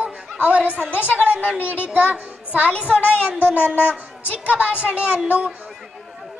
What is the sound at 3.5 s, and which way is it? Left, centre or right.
Speech, left.